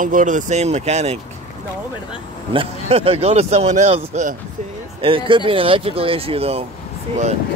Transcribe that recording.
Don't go to the same mechanic. No, ¿verdad? No, go to someone else. Sí. It could be an electrical issue though. But.